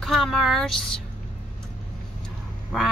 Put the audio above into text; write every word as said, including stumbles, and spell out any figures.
Commerce.